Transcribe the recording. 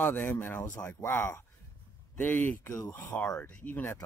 Them and I was like, wow, they go hard. Even at the